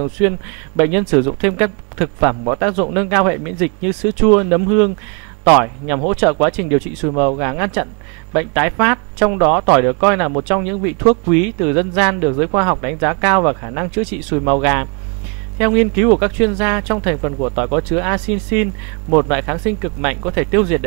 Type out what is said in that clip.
Xuyên bệnh nhân sử dụng thêm các thực phẩm có tác dụng nâng cao hệ miễn dịch như sữa chua, nấm hương, tỏi nhằm hỗ trợ quá trình điều trị sùi mào gà, ngăn chặn bệnh tái phát. Trong đó tỏi được coi là một trong những vị thuốc quý từ dân gian được giới khoa học đánh giá cao và khả năng chữa trị sùi mào gà. Theo nghiên cứu của các chuyên gia, trong thành phần của tỏi có chứa allicin, một loại kháng sinh cực mạnh có thể tiêu diệt.